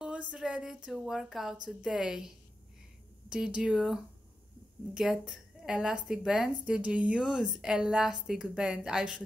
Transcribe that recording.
Who's ready to work out today? Did you get elastic bands? Did you use elastic bands? I should.